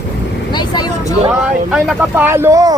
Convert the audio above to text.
Nay sa YouTube. Ay, nakapalo.